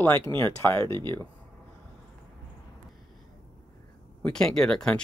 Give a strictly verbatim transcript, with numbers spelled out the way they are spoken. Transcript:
Like me are tired of you. We can't get our country.